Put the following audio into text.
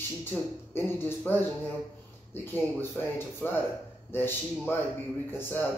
She took any displeasure in him, the king was fain to flatter, that she might be reconciled.